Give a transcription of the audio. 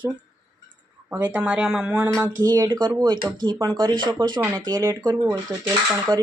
હવે તમારે આમાં મોણમાં ઘી એડ કરવું હોય તો ઘી પણ કરી શકો છો અને તેલ એડ કરવું હોય તો તેલ પણ કરી.